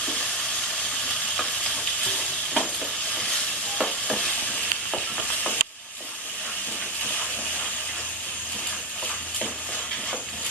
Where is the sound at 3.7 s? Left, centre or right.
Centre.